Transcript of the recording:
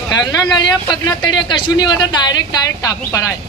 ઘરના નળિયા પગના તળિયે કશું નહીં હોય તો ડાયરેક્ટ ડાયરેક્ટ ટાપુ ભરાય.